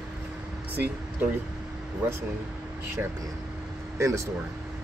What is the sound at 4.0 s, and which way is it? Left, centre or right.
Speech, right.